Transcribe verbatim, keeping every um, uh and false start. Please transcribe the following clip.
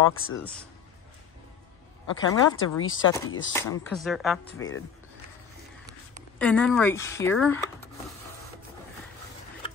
Boxes. Okay, I'm gonna have to reset these because they're activated. And then right here,